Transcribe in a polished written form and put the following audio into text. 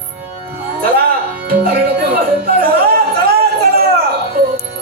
चला. अरे नको. चला चला चला.